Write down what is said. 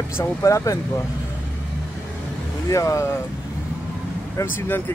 Puis ça vaut pas la peine, quoi. Je veux dire, même s'il me donne quelque